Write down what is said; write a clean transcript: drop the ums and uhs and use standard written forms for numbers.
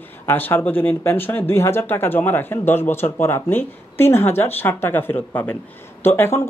সার্বজনীন পেনশনে 2000 টাকা জমা রাখেন, 10 বছর পর আপনি 3060 টাকা ফেরত পাবেন। তো এখন